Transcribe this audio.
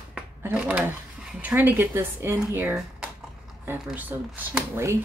I don't want to, I'm trying to get this in here ever so gently.